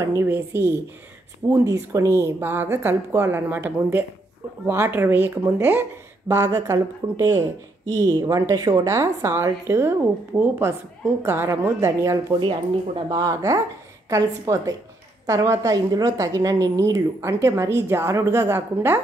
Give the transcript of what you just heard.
అన్నీ వేసి స్పూన్ తీసుకొని బాగా కలుపుకోవాలన్నమాట. ముందే వాటర్ వేయకముందే బాగా కలుపుకుంటే ఈ వంట సోడా, సాల్ట్, ఉప్పు, పసుపు, కారము, ధనియాల పొడి అన్నీ కూడా బాగా కలిసిపోతాయి. తర్వాత ఇందులో తగినన్ని నీళ్ళు, అంటే మరీ జారుడుగా కాకుండా.